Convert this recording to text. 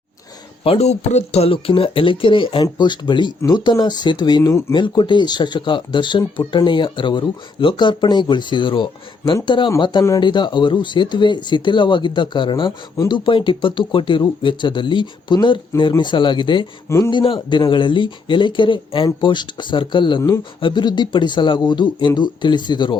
ಪಾಂಡವಪುರ ತಾಲೂಕಿನ ಎಲೆಕೆರೆ ಹ್ಯಾಂಡ್ಪೋಸ್ಟ್ ಬಳಿ ನೂತನ ಸೇತುವೆಯನ್ನು ಮೇಲ್ಕೋಟೆ ಶಾಸಕ ದರ್ಶನ್ ಪುಟ್ಟಣ್ಣಯ್ಯರವರು ಲೋಕಾರ್ಪಣೆಗೊಳಿಸಿದರು. ನಂತರ ಮಾತನಾಡಿದ ಅವರು, ಸೇತುವೆ ಶಿಥಿಲವಾಗಿದ್ದ ಕಾರಣ 1.20 ಕೋಟಿ ರು ವೆಚ್ಚದಲ್ಲಿ ಪುನರ್ ನಿರ್ಮಿಸಲಾಗಿದೆ. ಮುಂದಿನ ದಿನಗಳಲ್ಲಿ ಎಲೆಕೆರೆ hand post circle ಅನ್ನು ಅಭಿವೃದ್ಧಿಪಡಿಸಲಾಗುವುದು ಎಂದು ತಿಳಿಸಿದರು.